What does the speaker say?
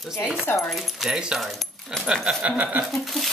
Daddy sorry. Daddy sorry.